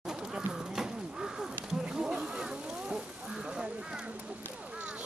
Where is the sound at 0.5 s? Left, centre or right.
Centre.